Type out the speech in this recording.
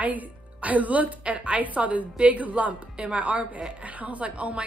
I looked and I saw this big lump in my armpit, and I was like, oh my